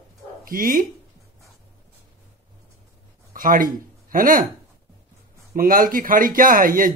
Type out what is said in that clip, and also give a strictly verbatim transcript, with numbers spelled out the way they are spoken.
की खाड़ी है ना, बंगाल की खाड़ी क्या है? ये।